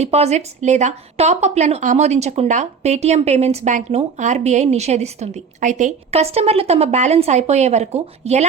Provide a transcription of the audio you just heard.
Deposits లేదా టాప్అప్లను ఆమోదించకుండా Paytm payments బ్యాంక్ను RBI నిషేధిస్తుంది. అయితే కస్టమర్లు తమ బ్యాలెన్స్ అయిపోయే వరకు